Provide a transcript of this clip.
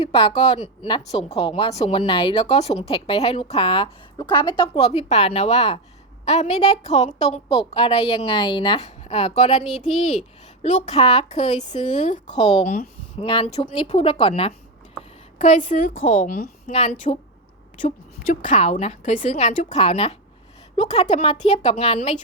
พี่ปาก็นัดส่งของว่าส่งวันไหน แล้วก็ส่งแท็กไปให้ลูกค้า ลูกค้าไม่ต้องกลัวพี่ปานะว่า ไม่ได้ของตรงปกอะไรยังไงนะกรณีที่ลูกค้าเคยซื้อของงานชุบนี่พูดไว้ก่อนนะ เคยซื้อของงานชุบขาวนะ เคยซื้องานชุบขาวนะ ลูกค้าจะมาเทียบกับงานไม่